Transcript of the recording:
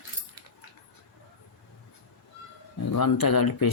అంతా కలిపి.